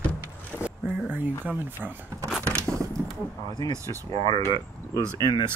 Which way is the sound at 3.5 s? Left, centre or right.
Left.